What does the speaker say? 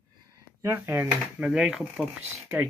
Ja, en mijn Lego popjes. Kijk.